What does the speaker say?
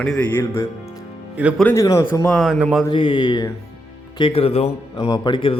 மனித இயல்பு. இதை புரிஞ்சுக்கணும். சும்மா இந்த மாதிரி கேட்குறதும் நம்ம படிக்கிறதும்.